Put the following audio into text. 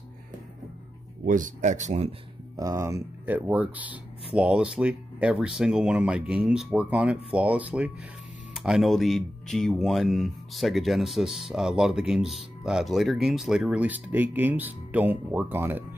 was excellent. It works flawlessly. Every single one of my games work on it flawlessly. I know the G1 Sega Genesis, a lot of the games, the later games, later released date games, don't work on it.